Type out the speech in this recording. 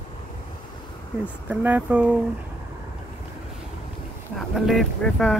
Here's the level at the Liff River.